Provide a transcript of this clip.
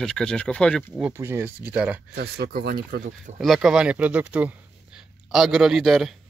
Troszeczkę ciężko wchodził, bo później jest gitara. To jest lokowanie produktu. Lokowanie produktu. AgroLider.